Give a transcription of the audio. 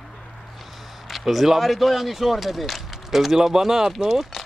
Are 2 anișori de bec. Îs de la Banat, nu?